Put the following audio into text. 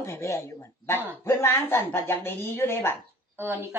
แผ่ๆ อยู่บัด บัดเพิ่นว่าจั่งซั้น ผัดอยากได้ดีอยู่เด้บัด เออ นี่ก็